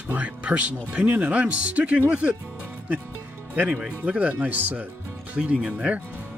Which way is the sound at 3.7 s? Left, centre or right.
Right.